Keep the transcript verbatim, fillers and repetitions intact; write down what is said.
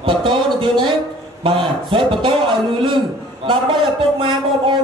បន្តទៅទៀតណា បាទ ស្រែកបន្តឲ្យលឺលឺ ដើម្បីឲ្យពុកម៉ែបងប្អូន។